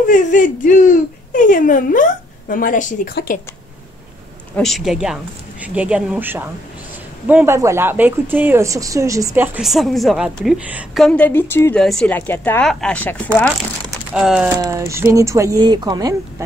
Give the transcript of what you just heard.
Bébé doux. Et il y a maman. Maman, elle a acheté des croquettes. Oh, je suis gaga, hein. Je suis gaga de mon chat. Hein. Bon, bah voilà. Bah écoutez, sur ce, j'espère que ça vous aura plu. Comme d'habitude, c'est la cata à chaque fois. Je vais nettoyer quand même.